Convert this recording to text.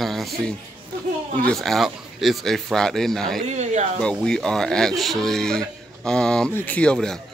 See, we just out. It's a Friday night, but we are actually, look at Key over there.